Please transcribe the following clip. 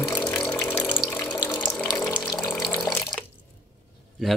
แล้ว